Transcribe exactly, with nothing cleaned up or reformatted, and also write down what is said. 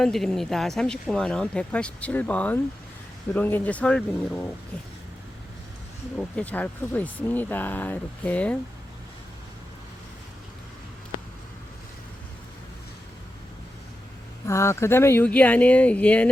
드립니다. 삼십구만 원, 백팔십칠 번. 이런 게 이제 설빙 이렇게 이렇게 잘 크고 있습니다. 이렇게. 아, 그 다음에 여기 안에 얘는.